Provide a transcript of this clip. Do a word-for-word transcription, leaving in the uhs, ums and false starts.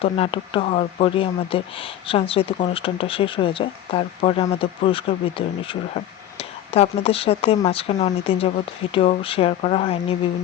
তো নাটকটা হওয়ার পরই আমাদের সাংস্কৃতিক অনুষ্ঠানটা শেষ হয়ে যায়। তারপরে আমাদের পুরস্কার বিতরণী শুরু হয়। তো আপনাদের সাথে মাঝখানে অনেকদিন যাবৎ ভিডিও শেয়ার করা হয়নি বিভিন্ন।